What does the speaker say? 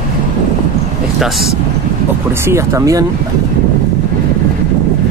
Estas oscurecidas también.